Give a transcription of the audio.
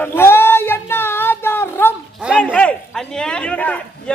ஓ, என்ன ஆதாரம்? அண்ணியே.